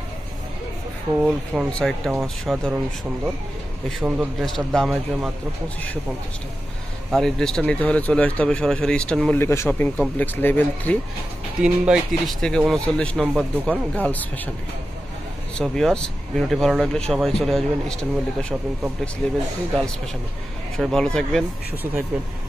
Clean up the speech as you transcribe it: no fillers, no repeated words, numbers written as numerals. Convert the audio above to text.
ফুল front সাইডটা অসাধারণ সুন্দর। এই সুন্দর ড্রেসটার দাম আসবে মাত্র 2550 টাকা। আর এই ড্রেসটা নিতে হলে চলে আসতে হবে সরাসরি eastern Mallika shopping complex level 3, 3/30 থেকে 39 নম্বর দোকান, গার্লস ফ্যাশনে। সো ভিউয়ার্স, ভিডিওটি ভালো লাগলে সবাই চলে আসবেন eastern Mallika shopping complex level 3 girls ফ্যাশনে। সবাই ভালো থাকবেন, সুস্থ থাকবেন।